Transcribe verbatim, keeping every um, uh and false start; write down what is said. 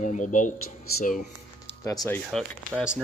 Normal bolt, so that's a Huck fastener.